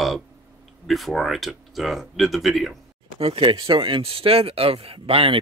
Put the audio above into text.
before I did the video. Okay, so instead of buying a